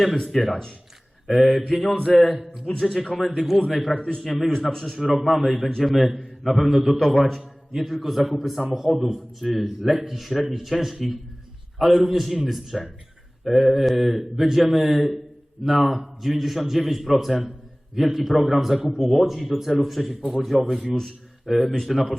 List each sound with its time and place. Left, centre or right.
0.3 s a man's voice: centre
3.9 s a man's voice: centre
4.2 s a man's voice: centre